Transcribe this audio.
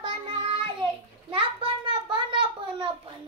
Bana na bana bana bana bana.